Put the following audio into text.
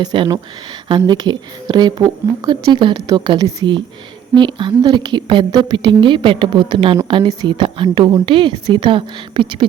చేశాను. అందుకే రేపు ముఖర్జీ గారితో కలిసి మీ అందరికీ పెద్ద పిట్టింగే పెట్టబోతున్నాను అని సీత అంటూ ఉంటే, సీత పిచ్చి పిచ్చి.